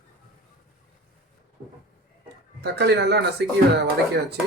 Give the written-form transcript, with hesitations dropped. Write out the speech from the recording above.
தக்காளி நல்லா நசுக்கி வதக்கியாச்சு.